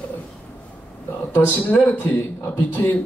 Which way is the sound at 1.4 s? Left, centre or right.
Left.